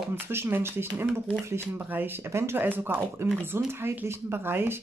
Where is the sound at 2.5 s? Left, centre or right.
Right.